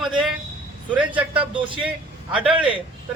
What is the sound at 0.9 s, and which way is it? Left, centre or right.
Speech, centre.